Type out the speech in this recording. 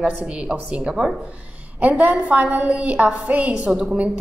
University of Singapore. And then finally, a phase of documentation.